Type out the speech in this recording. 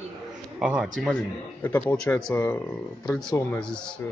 Ага, тимарин. Это получается традиционная здесь.